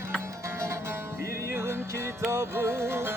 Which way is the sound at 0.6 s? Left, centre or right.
Right.